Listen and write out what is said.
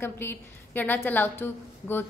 Complete, you're not allowed to go.